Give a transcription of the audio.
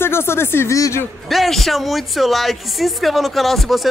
Você gostou desse vídeo, deixa muito seu like, se inscreva no canal se você